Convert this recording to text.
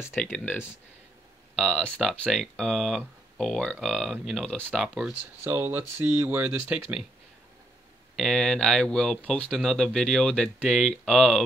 Taking this, stop saying or you know, the stopwords. So let's see where this takes me. And I will post another video the day of.